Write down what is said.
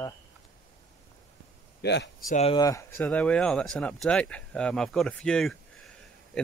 Yeah, so there we are. That's an update. I've got a few in